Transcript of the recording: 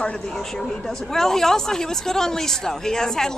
Part of the issue. He doesn't. Well, he was good on leash though. He has had.